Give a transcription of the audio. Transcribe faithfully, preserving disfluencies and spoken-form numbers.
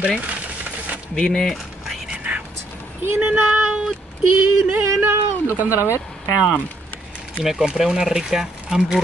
Vine a In-N-Out. In-N-Out, In-N-Out. ¿Lo alcanzan a ver? ¡Pam! Y me compré una rica hamburguesa.